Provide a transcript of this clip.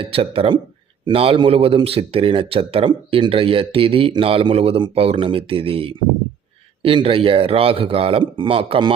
நட்சத்திரம் நாள் முழுவதும் சித்திரை நட்சத்திரம். இன்றைய திதி நாள் முழுவதும் பௌர்ணமி திதி. இன்றைய ராகு காலம்.